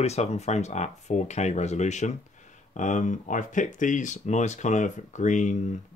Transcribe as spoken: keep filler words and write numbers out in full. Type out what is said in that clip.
forty-seven frames at four K resolution. Um, I've picked these nice kind of green